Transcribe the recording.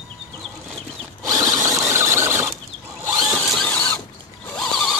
(no speech)